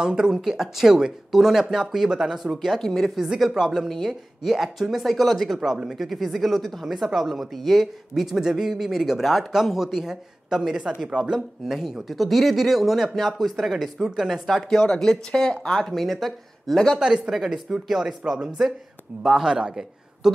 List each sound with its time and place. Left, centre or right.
0.0 s speech: centre
2.8 s speech: centre
3.3 s a woman's voice: centre
5.6 s speech: centre
6.0 s a woman's voice: centre
14.8 s speech: centre
15.9 s a woman's voice: centre
17.3 s speech: centre
19.2 s speech: centre